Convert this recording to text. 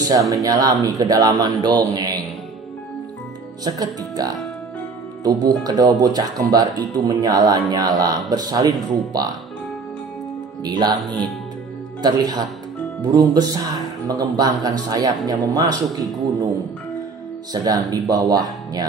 Bisa menyelami kedalaman dongeng. Seketika, tubuh kedua bocah kembar itu menyala-nyala bersalin rupa. Di langit terlihat burung besar mengembangkan sayapnya memasuki gunung, sedang di bawahnya.